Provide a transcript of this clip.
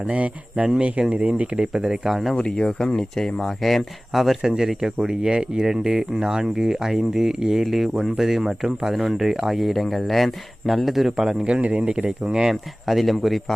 நன்மைகள் நிறைந்து கிடைப்பதற்கான ஒரு யோகம் நிச்சயமாக அவர் சஞ்சரிக்கக்கூடிய 2, 4, 5, 7, 9 மற்றும் 11 ஆகிய இடங்களில் நல்லதொரு பலன்கள் நிறைந்து கிடைக்குங்க. அதிலும் குறிப்பாக.